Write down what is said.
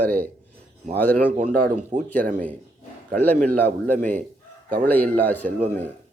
மாதர்கள் கொண்டாடும் பூச்சரமே, கள்ளமில்லா உள்ளமே, கவலையில்லா செல்வமே.